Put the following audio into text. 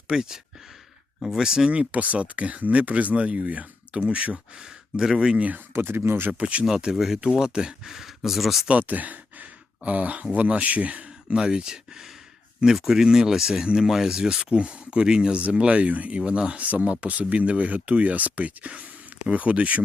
Спить. Весняні посадки не признаю я, тому що деревині потрібно вже починати вегетувати, зростати, а вона ще навіть не вкорінилася, немає зв'язку коріння з землею, і вона сама по собі не вегетує, а спить. Виходить, що